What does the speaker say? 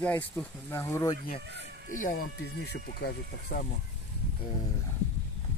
Хазяйство на городнє. І я вам пізніше покажу так само.